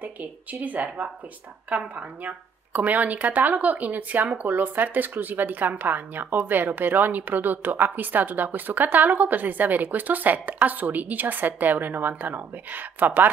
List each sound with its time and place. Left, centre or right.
0.0 s speech: centre